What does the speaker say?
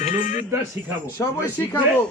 ধনুর্বিদ্যা শিখাবো। সবাই শিখাবো।